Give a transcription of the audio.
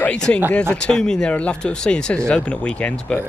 There's a tomb in there I'd love to have seen. It says it's open at weekends, but...